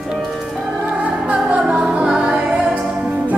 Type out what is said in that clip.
Up on the highest.